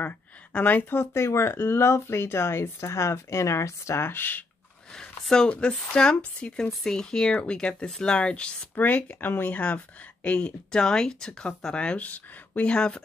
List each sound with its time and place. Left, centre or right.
0.5 s speech: left
4.9 s speech: centre
8.7 s speech: left